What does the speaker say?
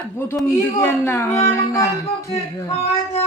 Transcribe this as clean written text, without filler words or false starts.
প্রথম দিকে না হলে না ঠিক হয়। খাওয়াই।